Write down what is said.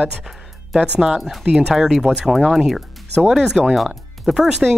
But that's not the entirety of what's going on here. So what is going on? The first thing